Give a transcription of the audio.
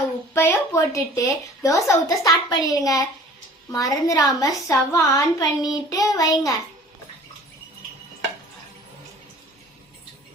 உப்பையும் போட்டுட்டு தோசை ஊற்ற ஸ்டார்ட் பண்ணிடுங்க. மறந்துடாம ஸ்டவ் ஆன் பண்ணிட்டு வைங்க.